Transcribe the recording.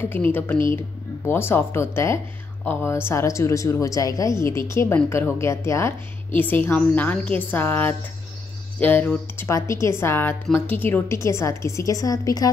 क्योंकि नहीं तो पनीर बहुत सॉफ्ट होता है और सारा चूरो चूर हो जाएगा। ये देखिए बनकर हो गया तैयार। इसे हम नान के साथ, रोटी चपाती के साथ, मक्की की रोटी के साथ, किसी के साथ भी खा।